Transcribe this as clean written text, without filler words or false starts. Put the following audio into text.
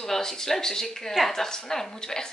Wel eens iets leuks. Dus ik dacht van nou, dan moeten we echt